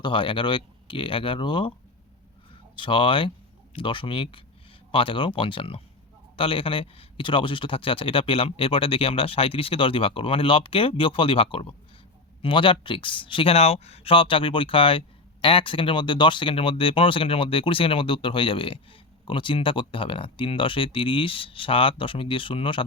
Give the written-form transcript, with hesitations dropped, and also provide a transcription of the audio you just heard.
হয়? 11 1 11, 6.5 11 55। তাহলে এখানে কিছুটা অবশিষ্ট থাকছে। আচ্ছা, এটা পেলাম। এরপরটা দেখি আমরা 37কে 10 দিয়ে ভাগ করবো, মানে লবকে বিয়োগফল দিয়ে ভাগ করবো। মজার ট্রিক্স শিখে নাও, সব চাকরির পরীক্ষায় 1 সেকেন্ডের মধ্যে, 10 সেকেন্ডের মধ্যে, 15 সেকেন্ডের মধ্যে, 20 সেকেন্ডের মধ্যে উত্তর হয়ে যাবে, কোনো চিন্তা করতে হবে না। 3 10-এ 30, 7 দশমিক দিয়ে 0, 7।